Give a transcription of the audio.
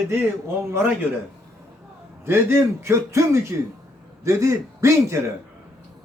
Dedi onlara göre. Dedim kötü mü ki? Dedi bin kere.